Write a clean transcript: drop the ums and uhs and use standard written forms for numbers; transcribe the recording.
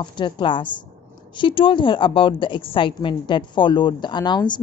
After class. She told her about the excitement that followed the announcement.